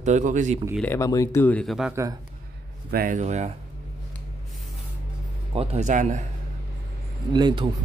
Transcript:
Tới có cái dịp nghỉ lễ 30 tháng 4 thì các bác về rồi có thời gian lên thùng.